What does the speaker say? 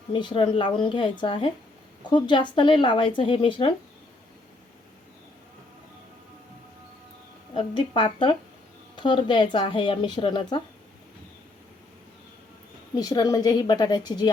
मिश्रण लावून घ्यायचं आहे. खूप जास्त नाही लावायचं हे मिश्रण, अगदी पातळ थर द्यायचा आहे या मिश्रणाचा. मिश्रण म्हणजे ही बटाट्याची जी.